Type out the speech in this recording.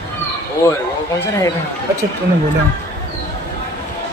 और कौन सा रहेगा? अच्छा तूने बोला।